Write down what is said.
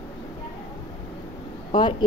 और।